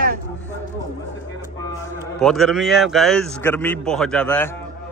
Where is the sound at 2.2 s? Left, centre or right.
Centre.